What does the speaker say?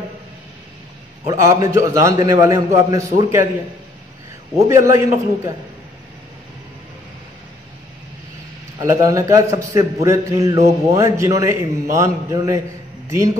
और आपने जो अजान देने वाले हैं उनको आपने सूर कह दिया, वो भी अल्लाह की मखलूक है। अल्लाह ताला ने कहा सबसे बुरे तरीन लोग वो हैं जिन्होंने ईमान, जिन्होंने दीन को।